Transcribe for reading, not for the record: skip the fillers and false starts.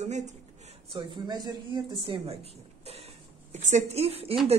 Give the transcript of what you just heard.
Isometric. So if we measure here, the same like here. Except if in the